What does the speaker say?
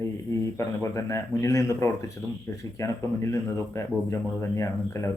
ഈ പറഞ്ഞ പോലെ തന്നെ മുന്നിൽ നിന്ന് പ്രവർത്തിച്ചതും രക്ഷിക്കാനൊക്കെ മുന്നിൽ നിന്നതൊക്കെ ബോബി ചെമ്മണ്ണൂർ തന്നെയാണ്. നിങ്ങൾക്ക് എല്ലാവർക്കും.